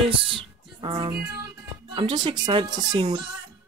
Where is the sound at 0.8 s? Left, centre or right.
Centre.